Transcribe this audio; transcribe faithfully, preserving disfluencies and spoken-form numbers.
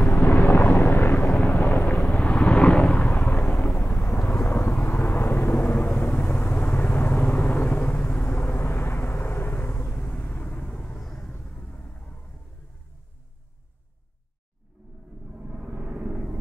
(no speech)